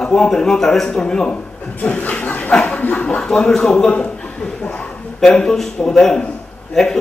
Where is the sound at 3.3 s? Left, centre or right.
Centre.